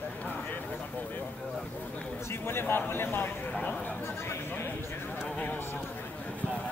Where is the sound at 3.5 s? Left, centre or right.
Centre.